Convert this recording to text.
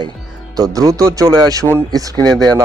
তো দ্রুত চলে আসুন স্ক্রিনে দেওয়া।